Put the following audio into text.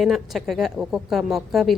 చక్కగా ఒక్కొక్క మొక్క.